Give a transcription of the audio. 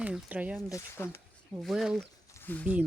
Трояндочка Велбін.